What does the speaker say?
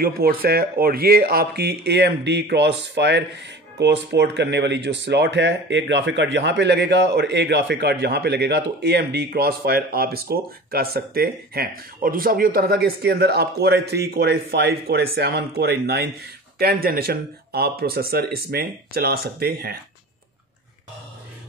Ports है और ये आपकी AMD cross fire को सपोर्ट करने वाली जो स्लॉट है। एक ग्राफिक कार्ड यहाँ पे लगेगा और एक ग्राफिक कार्ड यहाँ पे लगेगा, तो AMD cross fire आप इसको कर सकते हैं। और दूसरा आपको ये बताना था कि इसके अंदर आप Core i3, Core i5, Core i7, Core i9, 10th generation आप प्रोसेसर इसमें चला सकते हैं।